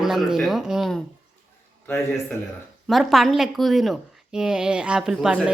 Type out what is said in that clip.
అన్నం తిను. ట్రై చేస్తాలేరా. మరి పండ్లు ఎక్కువ తిను, యాపిల్ పండ్లు.